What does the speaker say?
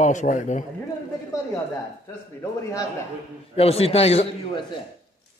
Boss right there. And you're gonna be making money on that. Trust me, nobody has that. Yeah, but see, thing is, In the USA.